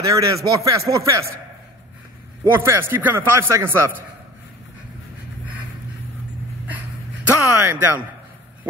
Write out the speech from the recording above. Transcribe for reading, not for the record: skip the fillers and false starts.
There it is. Walk fast, walk fast. Walk fast. Keep coming. 5 seconds left. Time down.